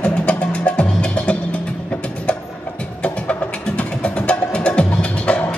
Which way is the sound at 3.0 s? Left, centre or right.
Left.